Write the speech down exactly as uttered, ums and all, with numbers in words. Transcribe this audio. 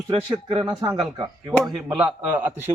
दुसऱ्या शेतकऱ्यांना सांगाल का किंवा हे मला अ, अतिशय.